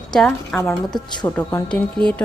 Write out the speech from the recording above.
এটা আমার মতো ছোট কন্টেন্ট ক্রিয়েটর।